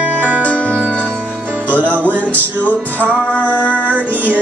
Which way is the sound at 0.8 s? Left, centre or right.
Right.